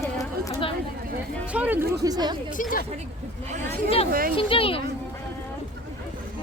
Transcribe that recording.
감사합니다. 서울에 누구 계세요? 친정이요.